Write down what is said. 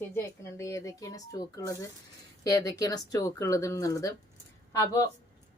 Message അയക്കുന്നുണ്ട്, ഏതൊക്കെയാണ് stock ഉള്ളത്, ഏതൊക്കെയാണ് സ്റ്റോക്ക് ഉള്ളത് എന്നുള്ളത്. അപ്പോൾ.